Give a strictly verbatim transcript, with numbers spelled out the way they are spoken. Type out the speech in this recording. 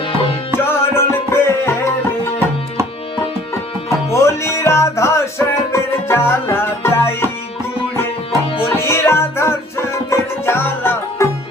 চরণ পেলে। বলি রাধা শ্যামের জ্বালা যাই জুড়ে, বলি রাধা শ্যামের জ্বালা।